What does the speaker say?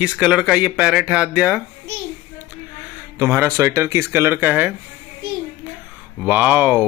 किस कलर का ये पैरेट है आद्या? तुम्हारा स्वेटर किस कलर का है? वाओ।